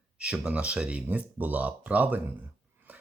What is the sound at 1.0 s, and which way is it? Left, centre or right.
Speech, right.